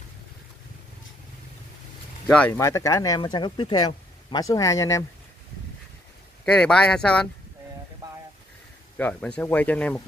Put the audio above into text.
Rồi mời tất cả anh em sang khúc tiếp theo, mã số 2 nha anh em. Cây này bay hay sao anh? Rồi mình sẽ quay cho anh em một.